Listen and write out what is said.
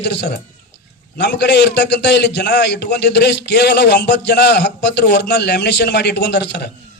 Sir. ನಮ್ಮ ಕಡೆ ಇರ್ತಕ್ಕಂಥ ಇಲ್ಲಿ ಜನ ಇಟ್ಕೊಂಡಿದ್ರಿ ಕೇವಲ 9 ಜನ ಹಕ್ಕುಪತ್ರ ಒರಿಜಿನಲ್ ಲ್ಯಾಮಿನೇಷನ್ ಮಾಡಿ ಇಟ್ಕೊಂಡಾರ ಸರ್.